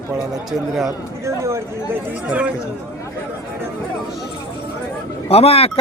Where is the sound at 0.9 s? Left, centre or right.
Right.